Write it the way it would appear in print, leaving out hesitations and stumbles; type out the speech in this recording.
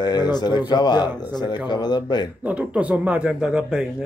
Se l'è cavata, se l'è cavata bene. No, tutto sommato è andata bene.